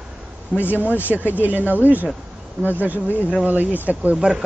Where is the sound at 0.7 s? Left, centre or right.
Left.